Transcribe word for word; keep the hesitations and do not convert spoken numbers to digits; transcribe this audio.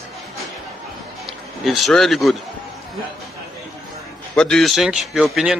It's really good. What do you think? Your opinion?